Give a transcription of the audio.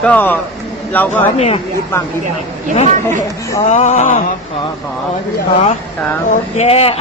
ก็เราก็ ขอเมีย คิดบ้างคิดบ้าง อ๋อ ขอ ขอ ครับ โอเค.